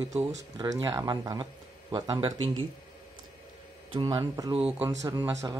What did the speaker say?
Itu sebenarnya aman banget buat ampere tinggi. Cuman perlu concern masalah.